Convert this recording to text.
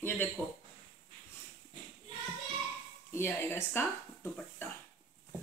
ये देखो, ये आएगा इसका दुपट्टा।